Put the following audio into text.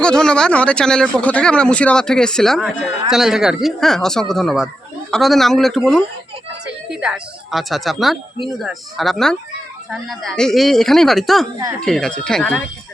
ধন্যবাদ আমাদের চ্যানেলের পক্ষ থেকে, আমরা মুর্শিদাবাদ থেকে এসেছিলাম চ্যানেল থেকে আর কি। হ্যাঁ, অসংখ্য ধন্যবাদ। আপনাদের নামগুলো একটু বলুন। আচ্ছা, ইতি দাস। আচ্ছা আচ্ছা, আপনার? মিনু দাস। আর আপনার? এই এখানেই বাড়ি তো? ঠিক আছে, thank you.